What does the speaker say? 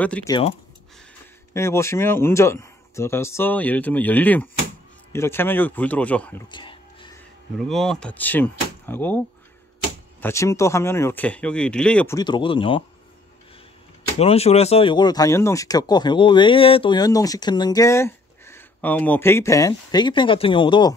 보여드릴게요. 여기 보시면 운전 들어가서 예를 들면 열림 이렇게 하면 여기 불 들어오죠. 이렇게. 그리고 닫힘 하고 닫힘 또 하면은 이렇게 여기 릴레이에 불이 들어오거든요. 이런 식으로 해서 요거를 다 연동시켰고, 요거 외에 또 연동시켰는 게 뭐 배기팬 같은 경우도.